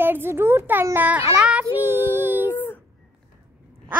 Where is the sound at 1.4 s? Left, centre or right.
Centre.